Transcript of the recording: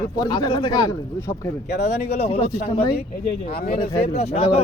পরে সব খাবেন। কেরা জানি গেল হলুদ সাংবাদিক। আমি।